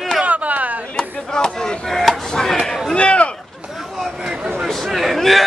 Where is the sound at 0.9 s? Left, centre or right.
Centre.